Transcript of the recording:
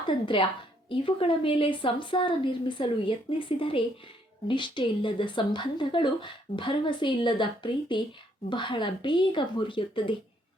ಸ್ವಾತಂತ್ರ್ಯ ಇವುಗಳ ಮೇಲೆ ಸಂಸಾರ ನಿರ್ಮಿಸಲು ಯತ್ನಿಸಿದರೆ ನಿಷ್ಠೆ ಇಲ್ಲದ ಸಂಬಂಧಗಳು, ಭರವಸೆ ಇಲ್ಲದ ಪ್ರೀತಿ ಬಹಳ ಬೇಗ ಮುರಿಯುತ್ತದೆ.